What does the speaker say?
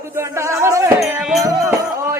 దొండవరే.